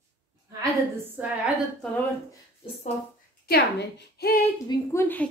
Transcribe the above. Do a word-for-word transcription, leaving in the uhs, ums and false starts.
عدد عدد طلبة الصف كامل. هيك بنكون.